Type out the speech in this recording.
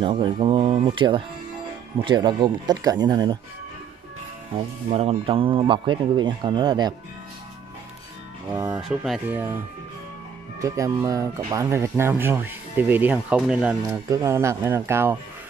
Nó có 1 triệu thôi, 1 triệu là gồm tất cả những thằng này luôn. Đấy, mà nó còn trong bọc hết nha quý vị nhé, còn rất là đẹp. Và súp này thì trước em có bán về Việt Nam rồi, thì vì đi hàng không nên là cước nó nặng nên là cao.